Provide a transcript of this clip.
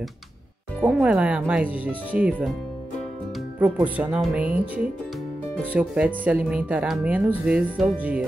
Como ela é a mais digestiva, proporcionalmente, o seu pet se alimentará menos vezes ao dia.